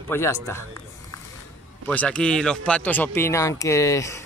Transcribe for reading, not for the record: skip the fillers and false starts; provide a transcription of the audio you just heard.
Pues ya está. Pues aquí los patos opinan que